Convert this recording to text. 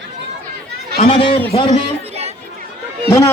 আমাদের গর্ব।